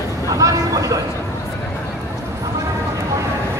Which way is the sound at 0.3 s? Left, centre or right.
Right.